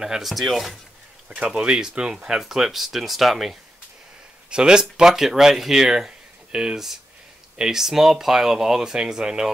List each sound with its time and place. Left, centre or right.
0.0 s speech: centre
1.6 s speech: centre
4.5 s speech: centre